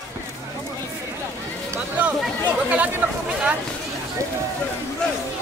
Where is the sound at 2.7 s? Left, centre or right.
Right.